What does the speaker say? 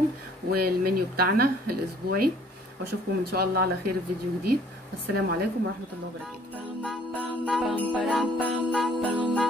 والمنيو بتاعنا الأسبوعي، وأشوفكم ان شاء الله على خير في فيديو جديد. والسلام عليكم ورحمة الله وبركاته.